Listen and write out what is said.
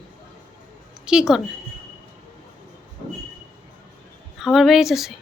কি করেন? আবার বেরিয়েছে।